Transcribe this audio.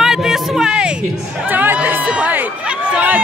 Die this way! Die this way! Die.